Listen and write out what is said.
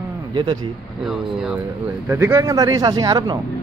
Ya tadi. Yo, siap. Dadi kowe ngenteni sasi ngarep no?